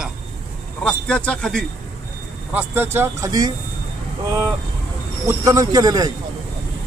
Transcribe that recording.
रस्त्याच्या खाली उत्खनन केलेले आहे.